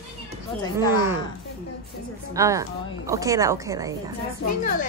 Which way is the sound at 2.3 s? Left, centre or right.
Centre.